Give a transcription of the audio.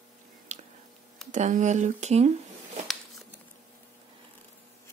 Then we're looking.